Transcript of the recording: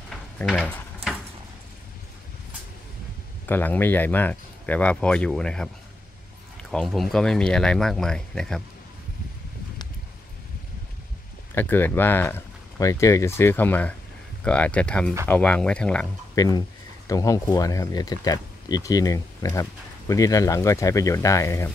ข้างใน ก็หลังไม่ใหญ่มาก แต่ว่าพออยู่นะครับ ของผมก็ไม่มีอะไรมากมายนะครับ ถ้าเกิดว่าเฟอร์นิเจอร์จะซื้อเข้ามา ก็อาจจะทำเอาวางไว้ทางหลัง เป็นตรงห้องครัวนะครับเดี๋ยวจะจัดอีกทีหนึ่งนะครับพื้นที่ด้านหลังก็ใช้ประโยชน์ได้นะครับ